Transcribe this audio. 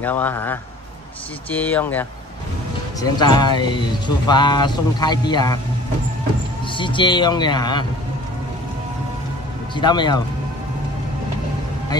知道吗？哈，是这样的。现在出发送快递啊，是这样的啊，知道没有？还